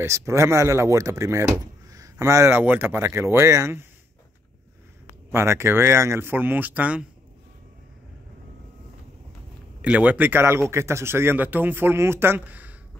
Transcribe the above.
Pero déjame darle la vuelta primero. Déjame darle la vuelta para que lo vean. Para que vean el Ford Mustang. Y le voy a explicar algo que está sucediendo. Esto es un Ford Mustang.